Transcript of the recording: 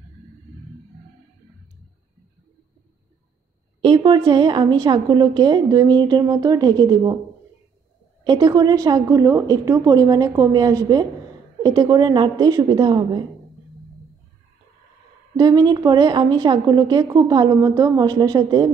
এই পর্যায়ে আমি শাকগুলোকে 2 মিনিটের মতো ঢেকে দিব। এতে করে শাকগুলো একটু পরিমাণে কমে আসবে, এতে করে নাড়তে সুবিধা হবে। 2 মিনিট পরে আমি শাকগুলোকে খুব ভালো মতো মশলার সাথে